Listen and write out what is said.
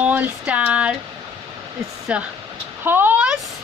Star. It's a horse.